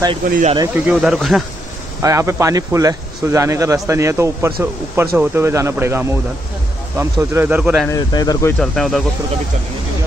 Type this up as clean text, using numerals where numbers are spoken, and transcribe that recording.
Side को नहीं जा रहे हैं क्योंकि उधर को ना और यहाँ पे पानी फुल है, सो जाने का रास्ता नहीं है, तो ऊपर से होते हुए जाना पड़ेगा हमें उधर। तो हम सोच रहे हैं इधर को रहने देते हैं, इधर को ही चलते हैं, उधर को फिर कभी चलेंगे।